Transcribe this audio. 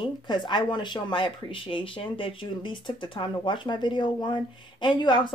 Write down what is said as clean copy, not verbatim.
Because I want to show my appreciation that you at least took the time to watch my video, one, and you also